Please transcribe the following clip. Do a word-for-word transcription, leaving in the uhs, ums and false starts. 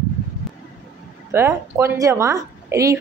இப்போ கொஞ்சமாக ரீ.